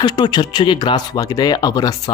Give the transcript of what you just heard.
ಸಾಕಷ್ಟು ಚರ್ಚೆಗೆ ಗ್ರಾಸವಾಗಿದೆ ಅವರ.